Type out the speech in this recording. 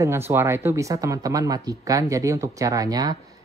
Dengan suara itu bisa teman-teman matikan. Jadi untuk caranya,